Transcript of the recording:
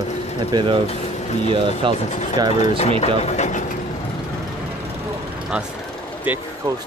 A bit of the 1,000 subscribers makeup. Dick Coast.